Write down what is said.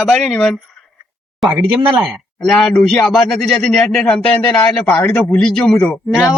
આબાની ની મન. પાઘડી કેમ ના લાયા? એટલે આ ડોશી આબાદ નથી જતી, નેટ નેટ હંતે હંતે ના, એટલે પાઘડી તો ભૂલી જ ગયો હું તો. ના.